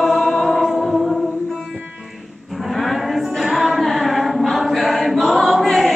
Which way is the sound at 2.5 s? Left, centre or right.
Centre.